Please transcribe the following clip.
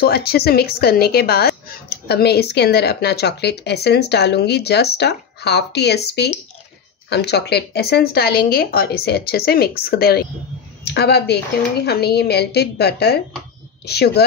तो अच्छे से मिक्स करने के बाद अब मैं इसके अंदर अपना चॉकलेट एसेंस डालूंगी। Just half TSP हम चॉकलेट एसेंस डालेंगे और इसे अच्छे से मिक्स करेंगे। अब आप देखते होंगे हमने ये melted butter, sugar.